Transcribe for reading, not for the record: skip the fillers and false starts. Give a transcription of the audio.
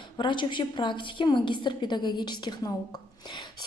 Врач общей практики, магистр педагогических наук.